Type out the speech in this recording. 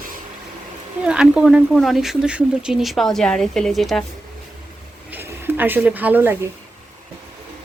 Uncommon uncommon অনেক সুন্দর সুন্দর জিনিস পাওয়া যায় আরএফএলে, যেটা আসলে ভালো লাগে।